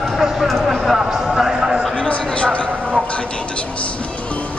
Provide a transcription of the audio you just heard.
雨の坂書店開店いたします。